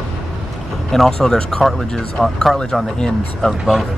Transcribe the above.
And also there's cartilage on the ends of both.